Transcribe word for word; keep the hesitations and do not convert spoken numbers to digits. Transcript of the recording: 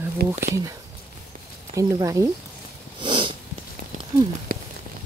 Walking in the rain. Hmm.